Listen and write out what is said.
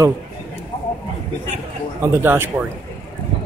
On the dashboard.